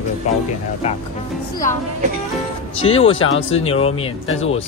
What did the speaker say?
个包点还要大颗。是啊。其实我想要吃牛肉面，但是我。